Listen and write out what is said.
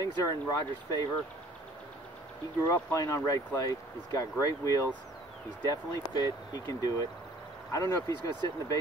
Things are in Roger's favor. He grew up playing on red clay. He's got great wheels. He's definitely fit. He can do it. I don't know if he's going to sit in the